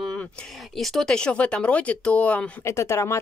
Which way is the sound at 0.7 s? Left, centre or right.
Centre.